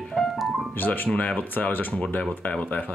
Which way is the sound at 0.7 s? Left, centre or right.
Left.